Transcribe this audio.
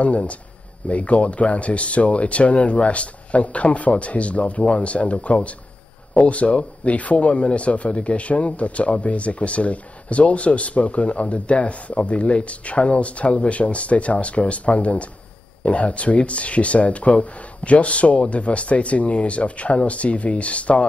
May God grant his soul eternal rest and comfort his loved ones, end of quote. Also, the former Minister of Education, Dr. Oby Ezekwesili, has also spoken on the death of the late Channels Television State House correspondent. In her tweets, she said, quote, "Just saw devastating news of Channels TV's star